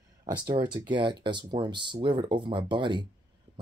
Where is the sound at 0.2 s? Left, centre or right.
Centre.